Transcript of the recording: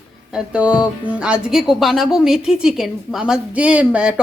তো আজকে বানাবো মেথি চিকেন। আমার যে